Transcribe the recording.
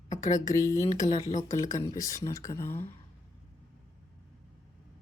అక్కడ గ్రీన్ కలర్లో ఒకళ్ళు కనిపిస్తున్నారు కదా.